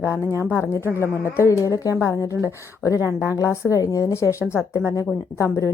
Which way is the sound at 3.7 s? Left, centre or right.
Left.